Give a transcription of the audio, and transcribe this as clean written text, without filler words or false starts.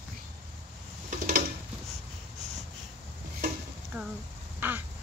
Còn.